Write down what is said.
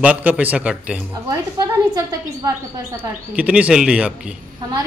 बात का पैसा काटते हैं वो? अब वही तो पता नहीं चलता किस बात का पैसा काटते हैं। कितनी सैलरी है आपकी? हमारी।